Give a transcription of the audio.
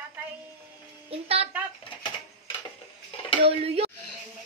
Intat. Lolo yun.